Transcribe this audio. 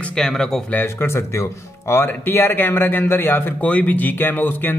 Camera को flash कर सकते हो। और TR camera के अंदर या फिर कोई भी Gcam हो उसके अंदर।